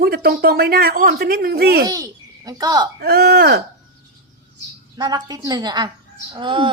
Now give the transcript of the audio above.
พูดแต่ตรงๆไม่ได้อ้อมสักนิดนึงสิ อุ้ยมันก็ เออ น่ารักนิดนึงอะเออ